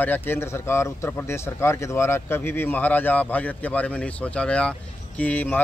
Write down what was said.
या केंद्र सरकार, उत्तर प्रदेश सरकार के द्वारा कभी भी महाराजा भागीरथ के बारे में नहीं सोचा गया कि।